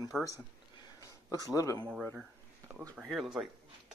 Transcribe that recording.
In person. Looks a little bit more redder. It looks right here, it looks like.